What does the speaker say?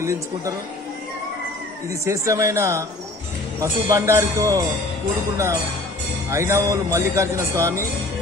చెల్లించుకుంటారు. ఇది శ్రేష్టమైన పశు బండారితో కూడుకున్న ఐనవోలు మల్లికార్జున స్వామి.